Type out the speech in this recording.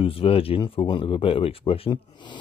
Virgin, for want of a better expression.